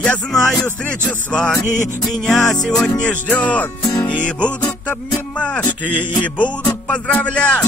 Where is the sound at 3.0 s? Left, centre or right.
Left.